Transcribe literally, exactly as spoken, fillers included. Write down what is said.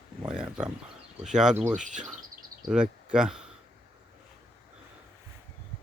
Moja tam posiadłość lekka.